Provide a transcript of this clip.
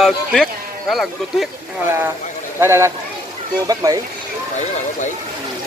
Tuyết, đó là cua tuyết hay là đây đây đây, cua Bắc Mỹ. Mỹ là Bắc Mỹ.